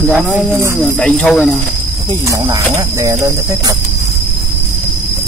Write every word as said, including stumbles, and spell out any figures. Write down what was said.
Ra nó đầy sâu rồi nè. Cái gì nặng nặng á, đè lên nó thấy bật.